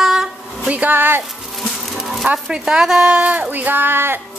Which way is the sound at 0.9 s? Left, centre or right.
Right.